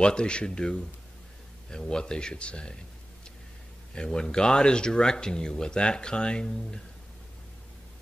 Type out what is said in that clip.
What they should do and what they should say. And when God is directing you with that kind